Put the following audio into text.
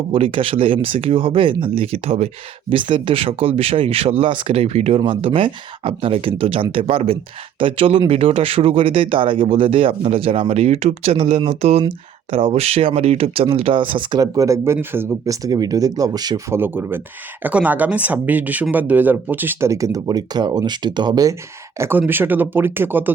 পরীক্ষা আসলে এমসিকিউ হবে না লিখিত হবে, বিস্তারিত সকল বিষয় ইনশাল্লাহ আজকের এই ভিডিওর মাধ্যমে আপনারা কিন্তু জানতে পারবেন। তাই চলুন ভিডিওটা শুরু করে দেই। তার আগে বলে দেই, আপনারা যারা আমার ইউটিউব চ্যানেলে নতুন তারা অবশ্যই আমার ইউটিউব চ্যানেলটা সাবস্ক্রাইব করে রাখবেন, ফেসবুক পেজ থেকে ভিডিও দেখলে অবশ্যই ফলো করবেন। এখন আগামী 26 ডিসেম্বর 2025 তারিখ কিন্তু পরীক্ষা অনুষ্ঠিত হবে। এখন বিষয়টা হলো, পরীক্ষা কত